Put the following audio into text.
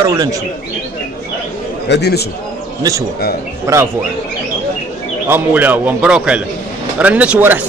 ولا نشوى؟ هذه نشوه. نشوه. برافو عليك. امولا ومبروك عليك. راه النشوة راه.